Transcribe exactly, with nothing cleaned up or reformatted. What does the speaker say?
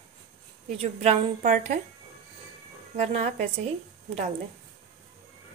ये जो brown part है, वरना आप ऐसे ही डाल दें।